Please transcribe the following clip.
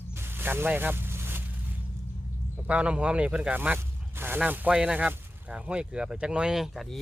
กันไว้ครับ บักพร้าวน้ำหอมนี่เพิ่นก็มักหาน้ำก้อยนะครับก็ห้อยเกลือไปจักหน่อยก็ดี